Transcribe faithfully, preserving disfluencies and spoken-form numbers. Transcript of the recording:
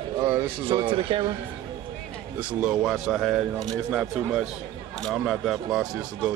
Uh, this is Show it to the camera. This is a little watch I had, you know what I mean? It's not too much. No, I'm not that flossy. It's a little.